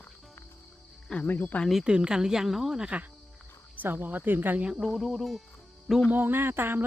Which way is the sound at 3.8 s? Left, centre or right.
Right.